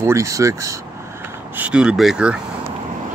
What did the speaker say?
46 Studebaker.